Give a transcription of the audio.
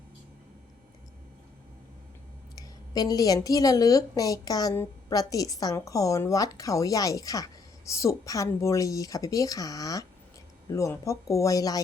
เป็นเหรียญที่ระลึกในการประติสังขรณ์วัดเขาใหญ่ค่ะ สุพรรณบุรีค่ะพี่ๆขา หลวงพ่อกวยลาย